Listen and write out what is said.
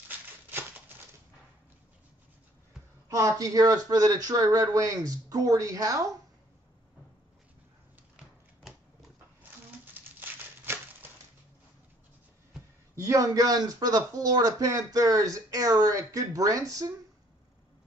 Hockey Heroes for the Detroit Red Wings, Gordie Howe. Young Guns for the Florida Panthers, Erik Gudbranson.